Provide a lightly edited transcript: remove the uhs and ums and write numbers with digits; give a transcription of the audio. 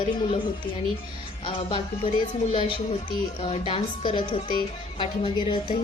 मुलं होती आणि बाकी बरेच मुलं अशी होती, डान्स करत होते. पाठीमागे रथही.